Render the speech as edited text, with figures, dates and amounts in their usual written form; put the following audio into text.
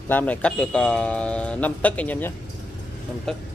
Lam này cắt được 5 tấc anh em nhé, 5 tấc.